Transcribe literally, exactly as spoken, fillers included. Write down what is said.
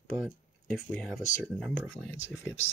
But if we have a certain number of lands, if we have